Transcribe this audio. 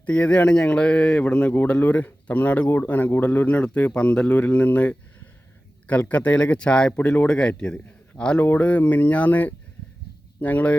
തീയതിയാണ് ഞങ്ങൾ ഇവിടുന്ന് ഗൂഡല്ലൂർ, തമിഴ്നാട് ഗൂഡല്ലൂരിനടുത്ത് പന്തല്ലൂരിൽ നിന്ന് കൽക്കത്തയിലേക്ക് ചായപ്പൊടി ലോഡ് കയറ്റിയത്. ആ ലോഡ് മിനിഞ്ഞാന്ന് ഞങ്ങൾ